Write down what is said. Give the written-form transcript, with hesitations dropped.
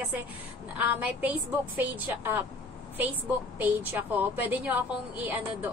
Kasi may Facebook page ako. Pwede nyo akong i-ano.